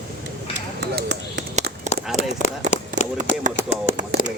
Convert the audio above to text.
ಹಾರೈಸ್ತಾ, ಅವ್ರಿಗೆ ಮತ್ತು ಅವ್ರ ಮಕ್ಕಳಿಗೆ.